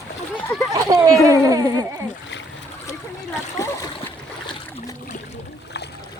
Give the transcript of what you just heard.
Ay, kanila to.